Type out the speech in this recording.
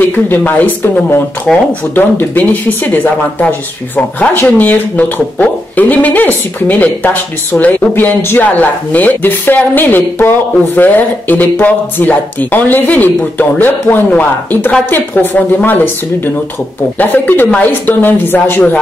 Fécule de maïs que nous montrons vous donne de bénéficier des avantages suivants. Rajeunir notre peau, éliminer et supprimer les taches du soleil ou bien dues à l'acné, de fermer les pores ouverts et les pores dilatés, enlever les boutons, le point noir, hydrater profondément les cellules de notre peau. La fécule de maïs donne un visage